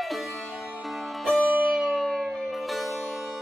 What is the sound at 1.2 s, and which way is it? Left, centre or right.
Music, centre.